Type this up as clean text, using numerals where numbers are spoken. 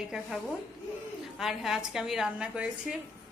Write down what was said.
খাবো। আর হ্যাঁ, আজকে আমি রান্না করেছি।